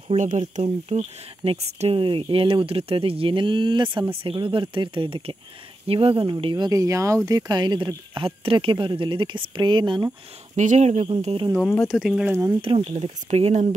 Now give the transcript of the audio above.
ಹುಳ ಬರ್ತಾ ಉಂಟು, ನೆಕ್ಸ್ಟ್ ಎಲೆ ಉದುರುತ್ತದೆ, ಏನೆಲ್ಲ ಸಮಸ್ಯೆಗಳು ಬರ್ತಾ ಇರ್ತದೆ ಇದಕ್ಕೆ. ಇವಾಗ ನೋಡಿ, ಇವಾಗ ಯಾವುದೇ ಕಾಯಿಲೆ ಇದರ ಹತ್ತಿರಕ್ಕೆ ಬರುವುದಿಲ್ಲ. ಇದಕ್ಕೆ ಸ್ಪ್ರೇ ನಾನು ನಿಜ ಹೇಳಬೇಕು ಅಂತಂದರೆ ಒಂದು 9 ತಿಂಗಳ ನಂತರ ಉಂಟಲ್ಲ, ಅದಕ್ಕೆ ಸ್ಪ್ರೇ ನಾನು.